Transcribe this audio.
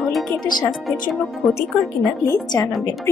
তাহলে কি এটা স্বাস্থ্যের জন্য ক্ষতিকর কিনা প্লিজ জানাবেন।